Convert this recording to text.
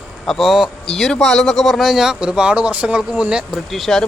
അപ്പോൾ ഈ ഒരു പാലം എന്നൊക്കെ പറഞ്ഞു കഴിഞ്ഞാൽ ഒരുപാട് വർഷങ്ങൾക്ക് മുന്നേ ബ്രിട്ടീഷുകാർ